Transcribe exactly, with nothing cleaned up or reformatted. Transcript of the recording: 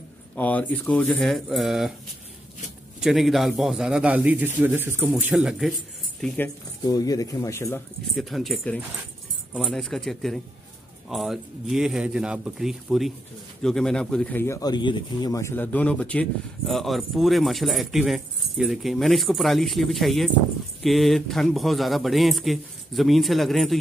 और इसको जो है चने की दाल बहुत ज़्यादा डाल दी, जिसकी वजह से इसको मोशन लग गए, ठीक है। तो ये देखें माशाल्लाह, इसके थन चेक करें, हमारा इसका चेक करें। और ये है जनाब बकरी पूरी जो कि मैंने आपको दिखाई है। और ये देखें, ये माशाल्लाह दोनों बच्चे और पूरे माशाल्लाह एक्टिव हैं। ये देखें, मैंने इसको पराली इसलिए बिछाई है कि थन बहुत ज़्यादा बड़े हैं इसके, ज़मीन से लग रहे हैं तो।